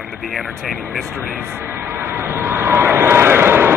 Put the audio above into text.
To be entertaining mysteries.